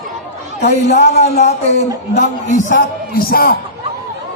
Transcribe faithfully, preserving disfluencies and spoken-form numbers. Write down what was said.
Kailangan natin ng isa't isa.